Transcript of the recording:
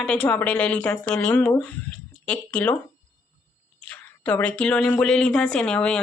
માટે જો આપણે લઈ લીધા છે લીંબુ 1 કિલો. તો આપણે કિલો લીંબુ લઈ લીધા છે અને હવે.